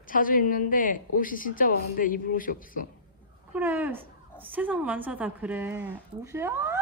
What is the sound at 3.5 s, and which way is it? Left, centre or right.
A woman's voice, centre.